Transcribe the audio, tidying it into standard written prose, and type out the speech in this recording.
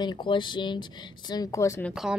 Any questions, send questions in the comments.